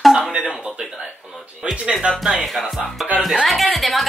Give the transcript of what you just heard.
サムネでも撮っといたらこのうちに。もう1年経ったんやからさ、わかるでしょ。任せて任。